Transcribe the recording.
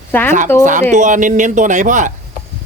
สามตัว สามตัวเน้นๆตัวไหนพ่อ